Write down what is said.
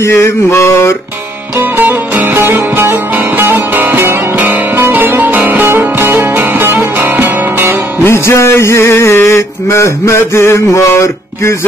Var. Nice yiğit Mehmet'im var. Güzel.